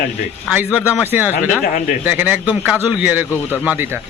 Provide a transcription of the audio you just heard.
আসবে। আইসবার দামাসিন আসবে না? 100। দেখেন একদম কাজল গিয়ারের কবুতর মাদিটা।